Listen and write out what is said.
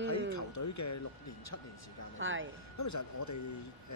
喺球隊嘅6年7年時間裏面。咁其實我哋。